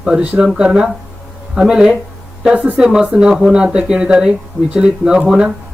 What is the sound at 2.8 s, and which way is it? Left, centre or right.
Speech, centre.